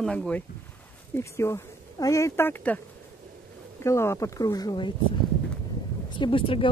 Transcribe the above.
Ногой. И все. А я и так-то голова подкруживается. Если быстро.